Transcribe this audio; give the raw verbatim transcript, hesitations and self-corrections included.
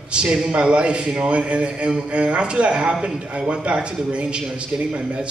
Saving my life, you know. And, and, and, and after that happened, I went back to the range and I was getting my meds.